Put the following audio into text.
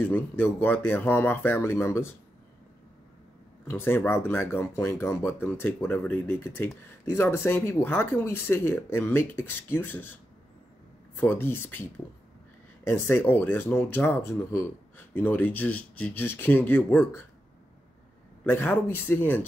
Me, they'll go out there and harm our family members. You know what I'm saying? Rob them at gunpoint, gun butt them, take whatever they could take. These are the same people. How can we sit here and make excuses for these people and say, oh, there's no jobs in the hood. You know, they just can't get work. Like, how do we sit here and